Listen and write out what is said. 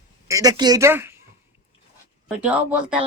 এটা কি এটা? ওইটাও বলতে।